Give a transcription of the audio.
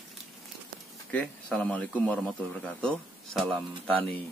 Oke, assalamualaikum warahmatullahi wabarakatuh. Salam tani